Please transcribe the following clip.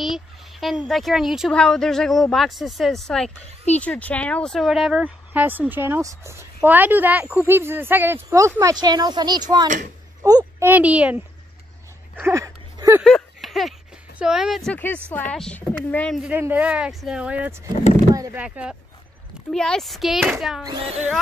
And like you're on YouTube, how there's like a little box that says like featured channels or whatever, has some channels. Well, I do that. Cool Peeps is the second. It's both my channels on each one. Oh, and Ian. So Emmett took his slash and rammed it in there accidentally. Let's light it back up. Yeah, I skated down there.